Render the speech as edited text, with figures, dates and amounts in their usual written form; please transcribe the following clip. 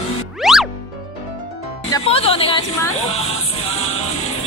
じゃあポーズお願いします。